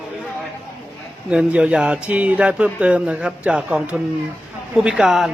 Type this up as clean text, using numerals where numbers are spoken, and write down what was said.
เงินเยียวยาที่ได้เพิ่มเติมนะครับ จากกองทุนผู้พิการ